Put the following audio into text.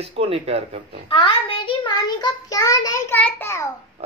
किसको नहीं प्यार करता हूँ? आप मेरी मामी को प्यार नहीं करते हो।